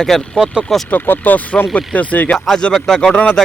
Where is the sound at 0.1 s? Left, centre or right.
Centre.